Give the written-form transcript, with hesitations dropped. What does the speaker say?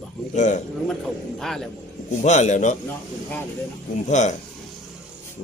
เออ มันเข้ากุมภาแล้วบ่ กุมภาแล้วเนาะ เนาะกุมภาเลยเนาะ กุมภา